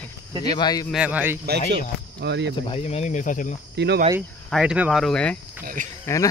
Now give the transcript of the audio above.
ये भाई, मैं भाई, और ये अच्छा भाई, मैंने मेरे साथ चलना। तीनों भाई हाइट में बाहर हो गए हैं, है ना।